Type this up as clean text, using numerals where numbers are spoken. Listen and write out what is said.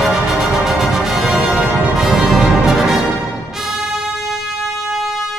(no speech)